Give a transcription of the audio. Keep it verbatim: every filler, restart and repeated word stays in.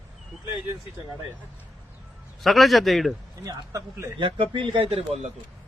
कुठल्या एजन्सीच्या गाड्या आहे? सगळ्याच आहेत इकडं. आणि आता कुठल्या आहे? या कपिल काहीतरी बोलला तो.